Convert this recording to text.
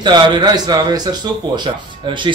Gitāru ir aizrāvies ar supošanu. Šis